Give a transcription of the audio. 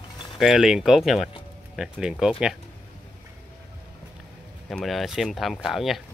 Cây liền cốt nha mình. Này, liền cốt nha. Nhà mình xem tham khảo nha.